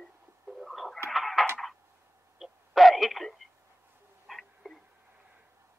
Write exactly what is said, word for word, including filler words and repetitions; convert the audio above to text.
But it's.